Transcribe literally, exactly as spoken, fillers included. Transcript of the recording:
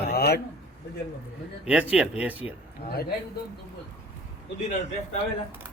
Facial facial. પુદીનાનો test આવેલા.